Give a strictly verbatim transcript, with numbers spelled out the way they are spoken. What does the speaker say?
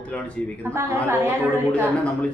ത്തിലാണ് ജീവിക്കുന്നത്. അപ്പൊ അങ്ങനെ ആ ലോകത്തോടു കൂടി തന്നെ നമ്മൾ.